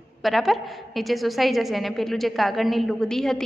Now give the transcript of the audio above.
બરાબર? નીચે શોષાઈ જશે અને પેલું જે કાગળની લુગદી હતી.